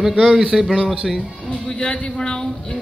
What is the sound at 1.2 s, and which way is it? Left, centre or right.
A man's voice, left.